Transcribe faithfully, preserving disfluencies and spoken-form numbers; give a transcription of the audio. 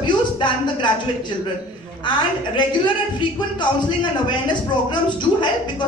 Abuse than the graduate children. And regular and frequent counseling and awareness programs do help because.